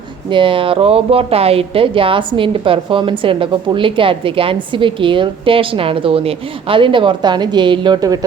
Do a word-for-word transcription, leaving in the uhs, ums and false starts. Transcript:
റോബോട്ടായിട്ട് ജാസ്മിന്റെ പെർഫോമൻസ് കണ്ടപ്പോൾ പുള്ളിക്കാരത്തേക്ക് അൻസിബയ്ക്ക് ഇറിറ്റേഷനാണ് തോന്നിയത്. അതിന്റെ പുറത്താണ് ജയിലിലോട്ട് വിട്ടത്.